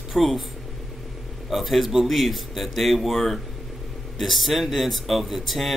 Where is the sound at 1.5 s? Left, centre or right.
Centre.